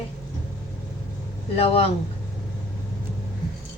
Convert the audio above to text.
लवंग.